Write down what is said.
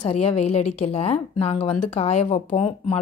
சரியாக வெயில் அடிக்கலை. நாங்கள் வந்து காய வைப்போம். மழை.